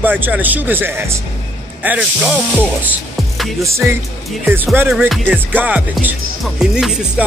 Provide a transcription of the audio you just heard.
Somebody trying to shoot his ass at his golf course. You see, his rhetoric is garbage. He needs to stop.